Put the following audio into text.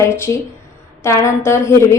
इलायची, त्यानंतर हिरवी.